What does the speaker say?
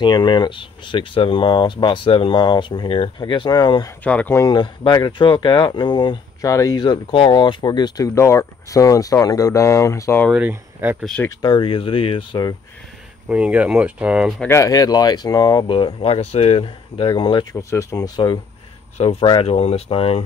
10 minutes, 6-7 miles, about 7 miles from here. I guess now I'm gonna try to clean the back of the truck out, and then we're gonna try to ease up the car wash before it gets too dark. Sun's starting to go down. It's already after 6:30 as it is, so we ain't got much time. I got headlights and all, but like I said, daggum electrical system is so fragile on this thing.